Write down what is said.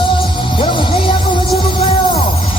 여러분, hey 한번 외쳐볼까요?